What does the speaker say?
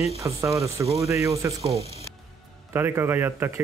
に携わる凄腕溶接工。誰かがやった。